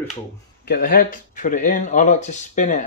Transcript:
Beautiful. Get the head, put it in. I like to spin it.